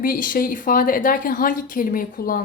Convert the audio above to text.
Bir şeyi ifade ederken hangi kelimeyi kullandığınız.